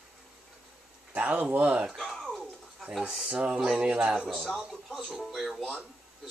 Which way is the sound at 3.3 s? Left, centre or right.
Right.